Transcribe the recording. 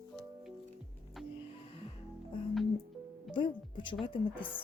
Ви почуватиметесь.